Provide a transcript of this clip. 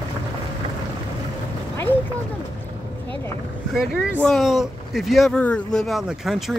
Why do you call them critters? Critters? Well, if you ever live out in the country